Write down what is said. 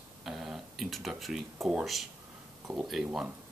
introductory course called A1.